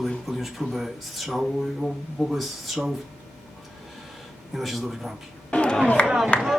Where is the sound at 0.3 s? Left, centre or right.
Centre.